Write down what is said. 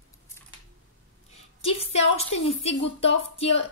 Ти все още не си готов, ти.